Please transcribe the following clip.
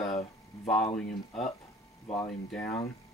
Volume up, volume down.